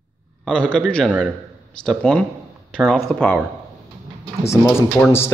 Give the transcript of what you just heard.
How to hook up your generator. Step 1, turn off the power. It's the most important step.